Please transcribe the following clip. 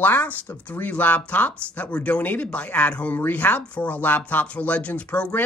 Last of three laptops that were donated by At Home Rehab for our Laptops for Legends program.